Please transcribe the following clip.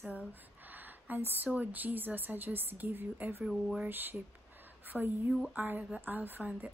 And so, Jesus, I just give you every worship, for you are the Alpha and the